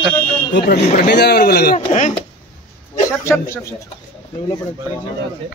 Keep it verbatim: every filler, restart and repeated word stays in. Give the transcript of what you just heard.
वो पलट पलटने जा रहा है मेरे को लगा। सब सब सब सब। मैं बोला पलट पलटने जा रहा।